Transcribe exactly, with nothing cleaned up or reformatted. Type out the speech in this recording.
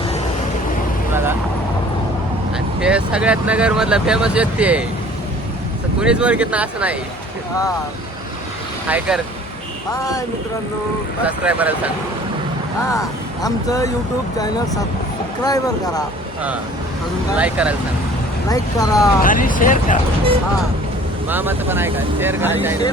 बघा, आणि हे सगळ्यात नगर मधला फेमस व्यक्ती आहे, असं कुणीच ओळखीत ना असं नाही. हा. हाय कर. हाय मित्रांनो. सबस्क्राईब करायला सांग. हा, आमचं YouTube channel subscriber करा. हा. अजून काय? लाईक करायला सांग. लाईक करा. आणि शेअर करा. हा. मामाचं पण आहे का, शेअर करा channel.